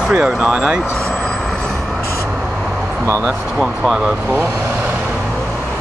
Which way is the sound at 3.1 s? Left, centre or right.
Right.